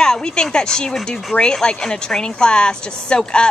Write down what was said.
Yeah, we think that she would do great, like in a training class, just soak up.